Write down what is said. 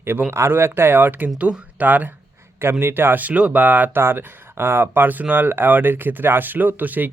এবং আরও একটা অ্যাওয়ার্ড কিন্তু তার ক্যাবিনেটে আসলো বা তার পার্সোনাল অ্যাওয়ার্ডের ক্ষেত্রে আসলো। তো সেই।